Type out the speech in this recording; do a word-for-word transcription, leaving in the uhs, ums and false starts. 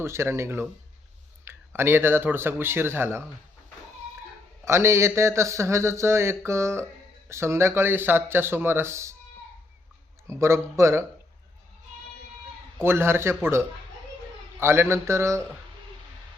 उशिरा निघलो आणि येता येता थोडासा उशीर झाला. आणि येता येता सहजच एक संध्याकाळी सातच्या सुमारास बरोबर कोल्हारच्या पुढं आल्यानंतर.